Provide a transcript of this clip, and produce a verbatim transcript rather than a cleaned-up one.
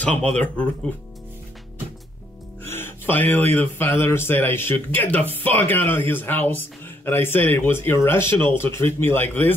Some other room. Finally, the father said I should get the fuck out of his house, and I said it was irrational to treat me like this.